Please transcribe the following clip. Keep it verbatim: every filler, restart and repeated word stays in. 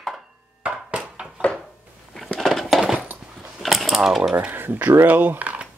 Our drill.